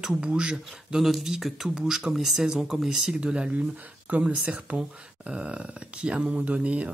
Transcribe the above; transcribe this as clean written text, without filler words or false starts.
Tout bouge dans notre vie, que tout bouge comme les saisons, comme les cycles de la lune, comme le serpent qui à un moment donné